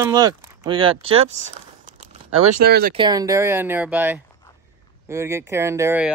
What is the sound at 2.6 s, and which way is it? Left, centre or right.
Speech, right.